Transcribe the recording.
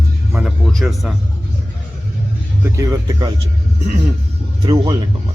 У мене получився такий вертикальчик. Треугольником.